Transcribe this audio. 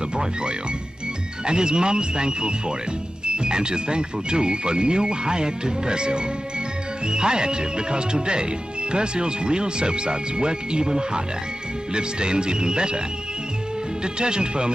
The boy for you. And his mum's thankful for it. And she's thankful, too, for new high-active Persil. High-active because today, Persil's real soap suds work even harder, lift stains even better. Detergent foam.